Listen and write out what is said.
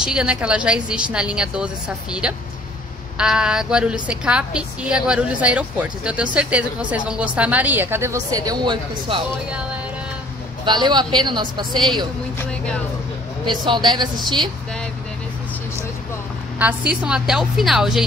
Antiga, né, que ela já existe na linha 12 Safira, a Guarulhos Cecap e a Guarulhos Aeroporto. Então eu tenho certeza que vocês vão gostar. Maria, cadê você? Dê um oi pro pessoal. Oi, galera. Valeu a pena o nosso passeio? Muito, muito legal. O pessoal deve assistir? Deve assistir, show de bola. Assistam até o final, gente.